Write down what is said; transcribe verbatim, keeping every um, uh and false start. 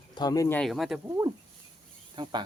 ท่อเมรุใหญ่ก็มาแต่พู้น ทางปาก